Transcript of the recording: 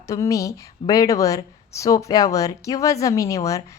तुम्ही बेडवर, सोफ्यावर किंवा जमिनीवर.